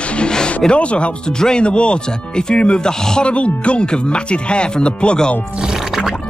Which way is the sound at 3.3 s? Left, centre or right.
Left.